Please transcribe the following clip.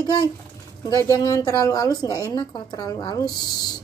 Guys. Nggak, jangan terlalu halus, nggak enak kalau terlalu halus.